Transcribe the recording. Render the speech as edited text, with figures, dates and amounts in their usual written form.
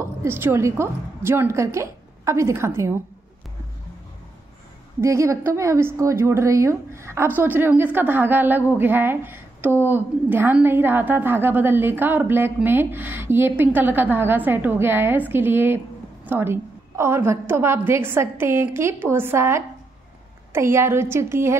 इस चोली को जॉइंट करके अभी दिखाती हूँ। देखिए भक्तों, मैं अब इसको जोड़ रही हूँ। आप सोच रहे होंगे इसका धागा अलग हो गया है, तो ध्यान नहीं रहा था धागा बदलने का, और ब्लैक में ये पिंक कलर का धागा सेट हो गया है, इसके लिए सॉरी। और भक्तों आप देख सकते हैं कि पोशाक तैयार हो चुकी है।